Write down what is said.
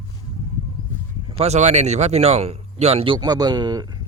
พอสว่างแดนดินสิพาพี่น้องย้อนยุคมาเบิ่ง